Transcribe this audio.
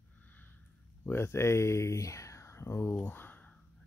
With a,